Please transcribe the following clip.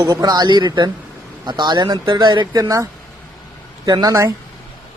दोघं पण आली रिटर्न. आता आल्यानंतर डायरेक्ट त्यांना त्यांना नाही.